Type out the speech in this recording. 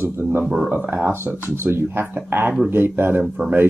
of the number of assets. And so you have to aggregate that information.